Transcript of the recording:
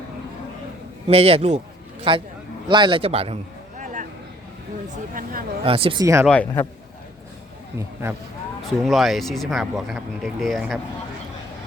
แม่แยกลูกขายไล่ละเจ้าบาทครับ ได้ละ14,500 14,500นะครับ นี่นะครับ สูง145บวกนะครับแดงๆครับ